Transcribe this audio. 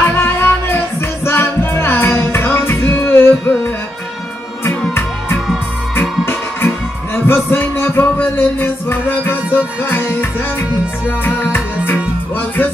Lioness is on the rise, don't do it. Never say never, willingness forever to fight and be strong. Yes. Once.